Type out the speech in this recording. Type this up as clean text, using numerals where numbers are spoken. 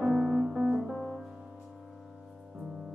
(no speech)